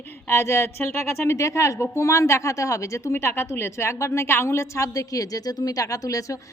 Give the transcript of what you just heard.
যে ছেলেটার কাছে আমি দেখে আসবো, প্রমাণ দেখাতে হবে যে তুমি টাকা তুলেছো। একবার নাকি আঙুলের ছাপ দেখিয়েছে যে তুমি টাকা তুলেছো।